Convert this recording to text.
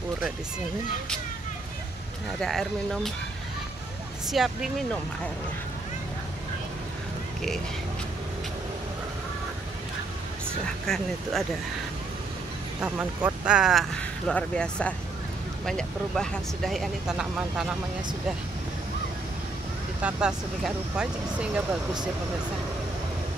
Pura di sini. Ada air minum, siap diminum airnya. Oke. Silahkan, itu ada taman kota luar biasa. Banyak perubahan sudah ya, ini tanaman-tanamannya sudah ditata sedemikian rupa sehingga bagus ya pemirsa.